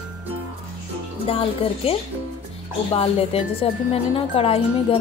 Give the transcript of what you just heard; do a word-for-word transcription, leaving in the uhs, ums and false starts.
डाल करके उबाल लेते हैं। जैसे अभी मैंने ना कढ़ाई में गर्म।